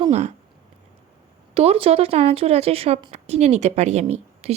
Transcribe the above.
ঠোঙা। তোর যত চানাচুর আছে সব কিনে নিতে পারি আমি, তুই।